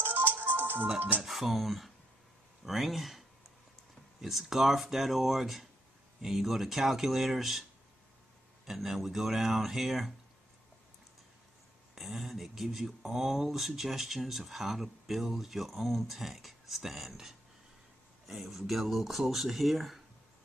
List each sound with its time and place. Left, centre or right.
0.0 s music: right
0.9 s speech: right
1.2 s speech: centre
8.6 s speech: centre
11.9 s speech: centre